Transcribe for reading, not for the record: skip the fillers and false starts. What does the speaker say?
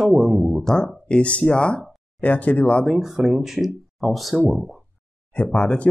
Ao ângulo, tá? Esse A é aquele lado em frente ao seu ângulo. Repara que